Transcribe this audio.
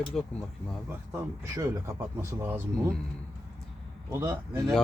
Bir dokun bakayım abi. Bak tam şöyle kapatması lazım bunun. O da neden?